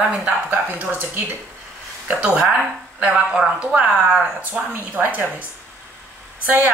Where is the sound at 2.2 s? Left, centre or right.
Right.